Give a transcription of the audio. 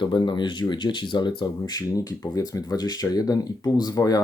To będą jeździły dzieci, zalecałbym silniki powiedzmy 21,5 zwoja.